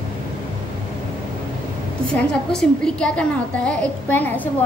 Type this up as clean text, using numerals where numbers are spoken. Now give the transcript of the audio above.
तो फ्रेंड्स, आपको सिंपली क्या करना होता है, एक पेन ऐसे।